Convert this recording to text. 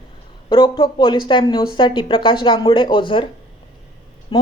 रोखठोक police time न्यूजसाठी प्रकाश गांगुडे, ओझर.